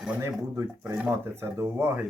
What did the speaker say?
Вони будуть приймати це до уваги.